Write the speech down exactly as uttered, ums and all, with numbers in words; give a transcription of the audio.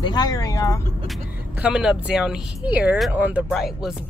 They hiring y'all. Coming up down here on the right was